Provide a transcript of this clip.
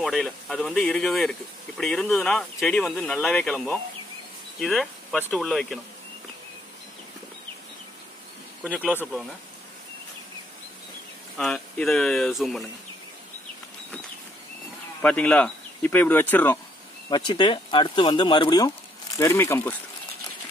உடையல, அது வந்து இருக்கவே இருக்கு. இப்படி இருந்ததுன்னா செடி வந்து நல்லாவே கிளம்பும். இதை ஃபர்ஸ்ட் உள்ள வைக்கணும். கொஞ்சம் க்ளோஸ் அப் வாங்க, இதை ஜூம் பண்ணுங்க. பாத்தீங்களா? இப்போ இப்படி வச்சிடுறோம். வச்சுட்டு அடுத்து வந்து மறுபடியும் வெர்மி கம்போஸ்ட்.